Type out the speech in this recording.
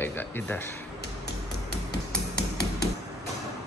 इधर।